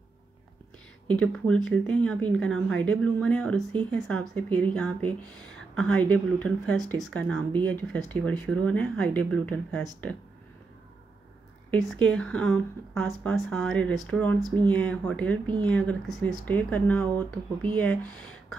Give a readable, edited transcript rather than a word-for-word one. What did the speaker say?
ये जो फूल खिलते हैं यहाँ पे, इनका नाम हाइडे ब्लूमन है और उसी हिसाब से फिर यहाँ पे हाइडे ब्लूटन फेस्ट इसका नाम भी है, जो फेस्टिवल शुरू होना है हाइडे ब्लूटन फेस्ट। इसके आसपास सारे रेस्टोरेंट्स भी हैं, होटल भी हैं, अगर किसी ने स्टे करना हो तो वो भी है।